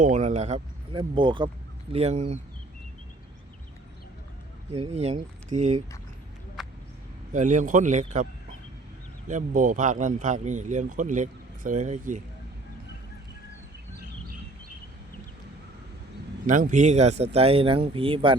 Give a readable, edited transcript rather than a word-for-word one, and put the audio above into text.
นั่นแหละครับแรมโบ้กับเรื่อง อิหยังที่ เรื่องคนเหล็กครับ แรมโบ้ภาคนั้นภาคนี้เรื่องคนเหล็กสมัยตะกี้ หนังผีก็สไตล์หนังผีบ้าน